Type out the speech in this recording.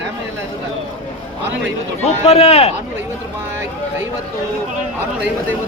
Super. 650 ರೂಪಾಯಿ, 50, 650.